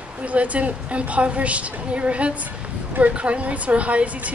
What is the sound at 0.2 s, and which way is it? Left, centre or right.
A woman's voice, right.